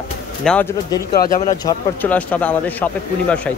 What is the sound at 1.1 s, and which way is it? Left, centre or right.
Speech, left.